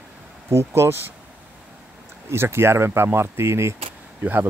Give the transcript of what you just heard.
Puukos, Iisakki Järvenpää Marttiini, you have a